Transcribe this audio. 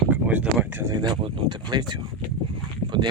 Ось давайте зайдемо в одну теплицю.